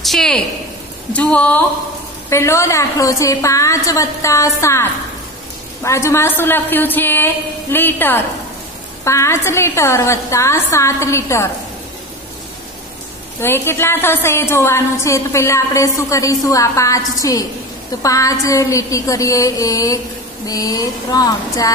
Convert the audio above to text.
છે. જુઓ, પેલો દાખલો છે 5 વત્તા 7. બાજુમાં શું લખ્યું છે? લીટર. 5 લીટર વત્તા 7 લીટર, તો એ કેટલા થશે એ જોવાનું છે. તો પહેલા આપણે શું કરીશું? આ 5 છે, તો 5 લીટી કરીએ. 1, 2, 3, 4.